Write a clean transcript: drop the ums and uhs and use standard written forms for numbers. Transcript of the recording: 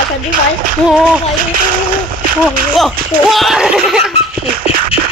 แผ่นดินไหว โอ้ โหโอ้โหโอ้